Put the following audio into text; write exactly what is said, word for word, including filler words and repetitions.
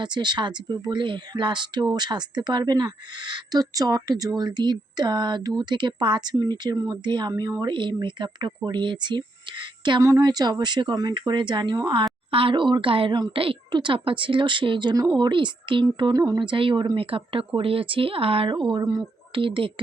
আছে সাজবে বলে লাস্টে ও সাজতে পারবে না। তো চট জলদি দু থেকে পাঁচ মিনিটের মধ্যেই আমি ওর এই মেকআপটা করিয়েছি। কেমন হয়েছে অবশ্যই কমেন্ট করে জানিও। আর আর ওর গায়ের রঙটা একটু চাপা ছিল, সেই জন্য ওর স্কিন টোন অনুযায়ী ওর মেকআপটা করিয়েছি। আর ওর মুখটি দেখলে।